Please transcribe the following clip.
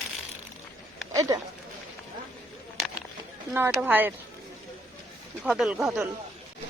এটা না, এটা ভাইয়ের ঘদল ঘদল।